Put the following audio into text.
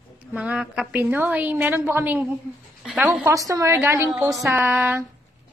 Mga Kapinoy, meron po kaming bagong customer galing po sa